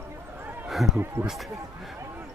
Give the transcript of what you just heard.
Pustiti.